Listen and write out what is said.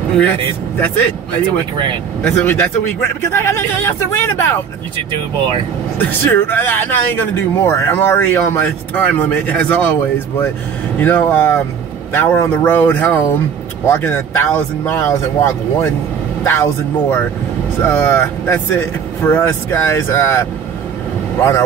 That's it. That's a weak rant. That's a weak rant because I got nothing else to rant about. You should do more. Shoot, I ain't gonna do more. I'm already on my time limit as always. But you know, now we're on the road home, walking 1,000 miles and walk 1,000 more. So that's it for us, guys. We're on our